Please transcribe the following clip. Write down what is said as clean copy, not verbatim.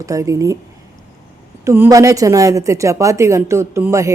ಇದ್ದೀನಿ. ತುಂಬಾ ಚೆನ್ನಾಗಿರುತ್ತೆ. ಚಪಾತಿಗಂತೂ ತುಂಬ.